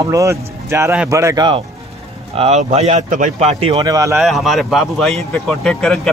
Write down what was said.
हम लोग जा रहे हैं बड़े गांव। और भाई आज तो भाई पार्टी होने वाला है। हमारे बाबू भाई इनसे कांटेक्ट करें, इनका।